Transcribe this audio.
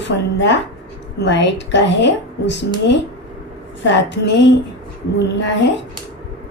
फंदा वाइट का है उसमें साथ में बुनना है।